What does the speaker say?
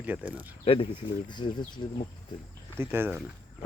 তাই না? এই দেখি ছিল মুখ। দিতে যাবে না।